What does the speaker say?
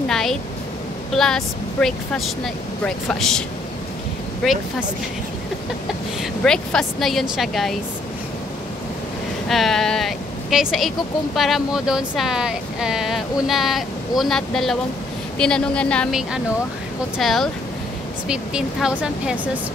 Night plus breakfast na yun siya, guys. Kaysa ikukumpara mo doon sa una at dalawang tinanungan naming hotel is 15,000 pesos.